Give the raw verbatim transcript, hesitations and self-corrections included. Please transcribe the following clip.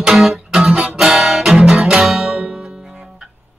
(no speech)